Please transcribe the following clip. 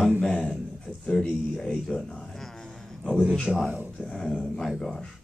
Man at 38 or 9, with a child, my gosh.